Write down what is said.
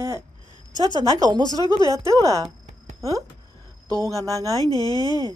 ちゃちゃ、なんか面白いことやってほら。うん？動画長いね。